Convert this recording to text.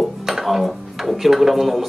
5kg の重